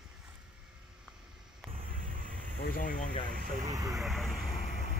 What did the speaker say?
There's only one guy, so we.